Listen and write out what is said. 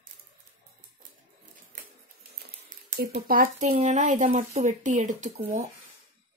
இப்போ பார்த்தீங்கன்னா இதை மட்டும் வெட்டி எடுத்துக்குவோம்.